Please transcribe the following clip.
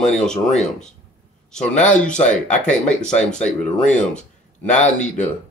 Money on some rims. So now you say, I can't make the same mistake with the rims. Now I need to